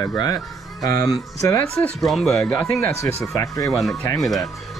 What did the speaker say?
Right? So that's the Stromberg. I think that's just the factory one that came with it.